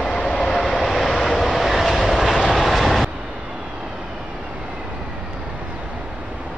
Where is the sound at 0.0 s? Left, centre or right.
Centre.